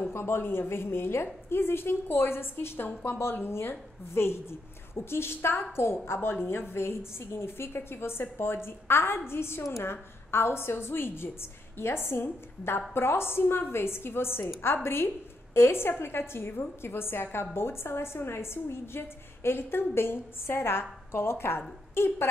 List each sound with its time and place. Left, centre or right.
0.1 s a woman's voice: left